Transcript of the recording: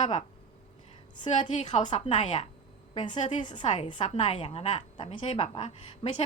แบบ เสื้อที่เขาซับในอะเป็นเสื้อที่ใส่ซับในอย่างนั้นอะแต่ไม่ใช่แบบว่าไม่ใช่